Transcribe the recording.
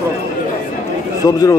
S obzirom